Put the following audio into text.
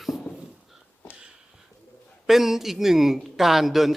เป็นอีกหนึ่งการเดิน